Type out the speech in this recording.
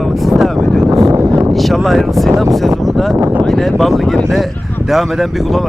Aralıksız devam ediyoruz. İnşallah hayırlısıyla bu sezonu da yine Bal Ligi'nde devam eden bir Ulalar.